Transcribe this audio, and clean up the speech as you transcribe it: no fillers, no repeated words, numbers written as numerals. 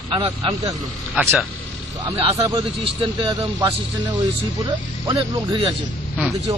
আনতে আসলো। আচ্ছা। তো আমি আসার পরে দেখছি স্ট্যান্ডে, একদম বাস স্ট্যান্ডে ওই শ্রীপুরে অনেক লোক ঢেরে আছে। দেখছি।